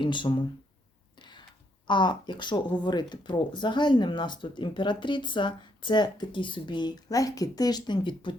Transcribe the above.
Іншому. А якщо говорити про загальне, в нас тут імператриця, це такий собі легкий тиждень, відпочинок.